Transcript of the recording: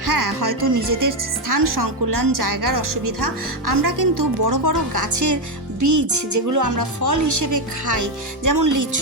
হ্যাঁ, হয়তো নিজেদের স্থান সংকুলান, জায়গার অসুবিধা, আমরা কিন্তু বড় বড় গাছের বীজ যেগুলো আমরা ফল হিসেবে খাই, যেমন লিচু।